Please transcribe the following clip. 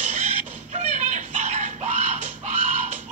Come here, motherfucker!